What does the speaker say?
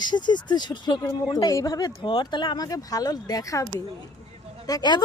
এসেছিস তুই ছোট লোকের মতো। ফোনটা এইভাবে ধর, তাহলে আমাকে ভালো দেখাবে। এত।